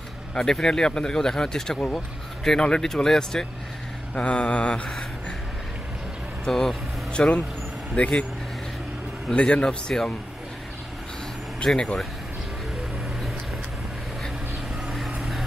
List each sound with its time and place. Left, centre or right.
0.3 s speech: centre
6.4 s speech: centre
9.3 s speech: centre
11.6 s speech: centre
14.9 s vehicle: centre